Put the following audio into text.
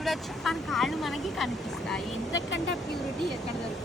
చూడొచ్చు, మన కాళ్ళు మనకి కనిపిస్తాయి. ఇంతకంటే ప్యూరిటీ ఎక్కడ దొరుకుతుంది?